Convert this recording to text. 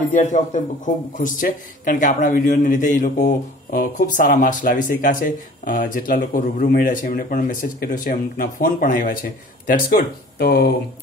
વિદ્યાર્થીઓ વખતે ખૂબ ખુશ છે, કારણ કે આપણા વિડીયોને લીધે એ લોકો ખૂબ સારા માર્ક્સ લાવી શક્યા છે. જેટલા લોકો રૂબરૂ મળ્યા છે એમણે પણ મેસેજ કર્યો છે, અમુકના ફોન પણ આવ્યા છે. That's good. તો.